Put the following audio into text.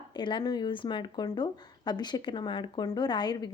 ಎಲ್ಲನೂ ಯೂಸ್ ಮಾಡಿಕೊಂಡು ಅಭಿಷೇಕನ ಮಾಡಿಕೊಂಡು ರಾಯರ.